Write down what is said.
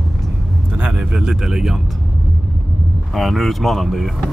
Den här är väldigt elegant. Ja, nu utmanande ju.